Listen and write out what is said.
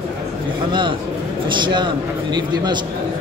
في حماة، في الشام، في ريف دمشق.